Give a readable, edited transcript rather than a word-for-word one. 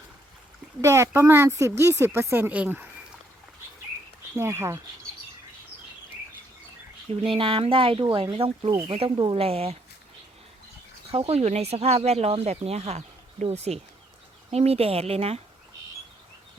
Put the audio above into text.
แดดประมาณ 10-20%เอง เนี่ยค่ะ อยู่ในน้ำได้ด้วย ไม่ต้องปลูกไม่ต้องดูแล เขาก็อยู่ในสภาพแวดล้อมแบบนี้ค่ะ ดูสิ ไม่มีแดดเลยนะ